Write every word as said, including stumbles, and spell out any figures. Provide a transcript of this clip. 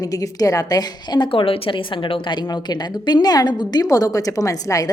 എനിക്ക് ഗിഫ്റ്റ് തരാത്തേ എന്നൊക്കെ ഉള്ള ചെറിയ സങ്കടവും കാര്യങ്ങളൊക്കെ ഉണ്ടായിരുന്നു. പിന്നെയാണ് ബുദ്ധിയും ബോധമൊക്കെ വെച്ചപ്പോൾ മനസ്സിലായത്.